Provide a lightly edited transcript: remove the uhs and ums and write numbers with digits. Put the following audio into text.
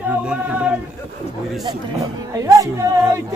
Llan wid.